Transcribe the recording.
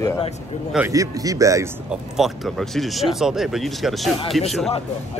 Yeah. No, he bags a fuck ton, bro. 'Cause he just shoots all day, but you just got to shoot. Keep shooting. A lot, though.